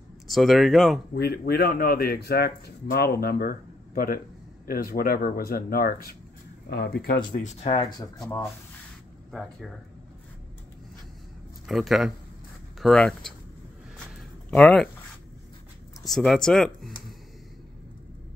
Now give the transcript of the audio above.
So there you go. We don't know the exact model number, but it is whatever was in NARCS because these tags have come off back here. Okay, correct. All right. So that's it.